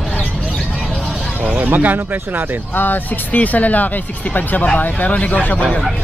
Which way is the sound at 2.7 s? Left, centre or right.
Left.